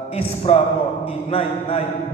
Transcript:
Ispravno i